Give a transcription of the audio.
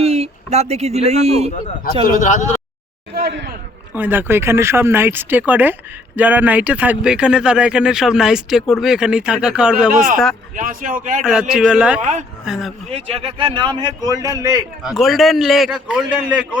দাঁত দেখিয়ে দিল। চলো, ওই দেখো, এখানে সব নাইট স্টে করে। যারা নাইটে থাকবে এখানে, তারা এখানে সব নাইট স্টে করবে। এখানেই থাকা খাওয়ার ব্যবস্থা রাত্রিবেলায়। হ্যাঁ, দেখো। ये जगह का नाम है golden lake. Golden lake. Golden lake.